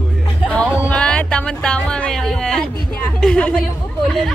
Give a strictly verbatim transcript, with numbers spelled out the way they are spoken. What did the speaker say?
Oo nga, tama-tama. May mga... Ako yung pupulot.